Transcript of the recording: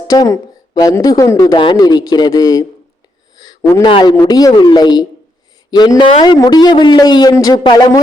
கஷ்டம் வந்து கொண்டுதான் இருக்கிறது. உன்னால் முடியவில்லை, என்னால் முடியவில்லை என்று பலமுறை.